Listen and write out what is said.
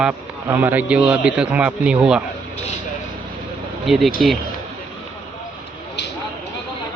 माप हमारा गेहूँ अभी तक माप नहीं हुआ। ये देखिए।